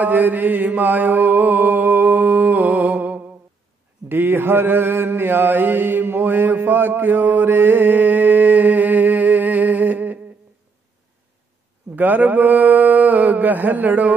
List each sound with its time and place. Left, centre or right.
0.0 s mantra: right
4.1 s mantra: right
11.9 s a sound: right